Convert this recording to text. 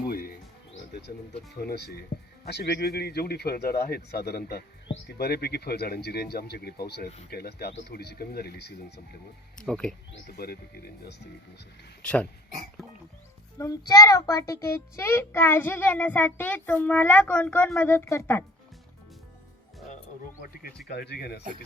आहे, त्याच्यानंतर फणस आहे, अशी वेगवेगळी जेवढी फळझाडं आहेत साधारणतः ती बऱ्यापैकी फळझाडांची रेंज आमच्याकडे पावसाळ्यात विकायला असते. आता थोडीशी कमी झालेली सीझन संपल्यामुळे, नाही तर बऱ्यापैकी रेंज असते विकण्यासाठी. छान. तुमच्या रोपवाटिकेची काळजी घेण्यासाठी तुम्हाला कोण कोण मदत करतात? रोपवाटिकेची काळजी घेण्यासाठी.